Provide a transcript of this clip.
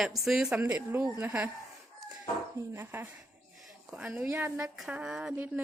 บซื้อสำเร็จรูปนะคะ นี่นะคะ ขออนุญาตนะคะนิดนึง